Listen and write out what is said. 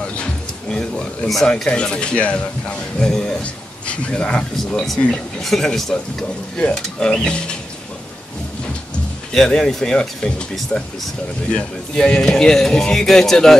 When something came to you. Yeah, that can't Yeah, that happens a lot. And then it's like gone. Yeah. Yeah, the only thing I could think would be steppers kind of be with. Yeah. Yeah, if you go to like.